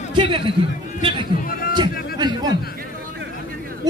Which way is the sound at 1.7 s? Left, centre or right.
Centre.